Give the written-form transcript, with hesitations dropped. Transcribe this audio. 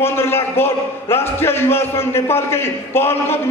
15 lakh vote राष्ट्रिय युवा सङ्घ नेपालकै पहल।